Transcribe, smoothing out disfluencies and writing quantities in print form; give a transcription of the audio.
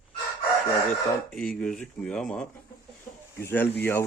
İçeride tam iyi gözükmüyor ama güzel bir yavru.